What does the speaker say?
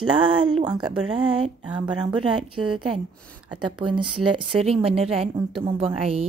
Selalu angkat berat, barang berat ke kan, ataupun sering meneran untuk membuang air.